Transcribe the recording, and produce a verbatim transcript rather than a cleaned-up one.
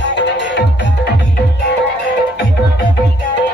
(no speech)